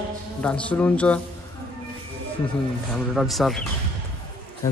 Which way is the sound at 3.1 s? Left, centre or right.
Centre.